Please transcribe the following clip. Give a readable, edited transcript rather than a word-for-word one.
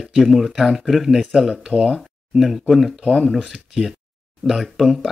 ជាមូលដ្ឋានគ្រឹះនៃសីលធម៌និងគុណធម៌មនុស្សជាតិ ដោយពឹងផ្